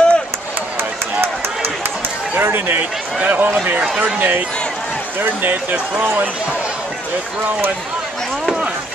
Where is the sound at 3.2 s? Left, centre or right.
Right.